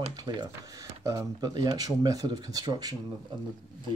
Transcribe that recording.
Quite clear, but the actual method of construction and the